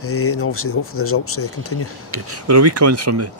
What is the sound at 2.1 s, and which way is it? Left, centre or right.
Speech, right.